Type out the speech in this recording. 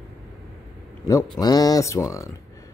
Nope, last one.